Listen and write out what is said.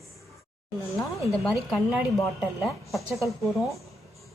இந்த மாதிரி கண்ணாடி பாட்டிலில் பச்சை கற்பூரம்.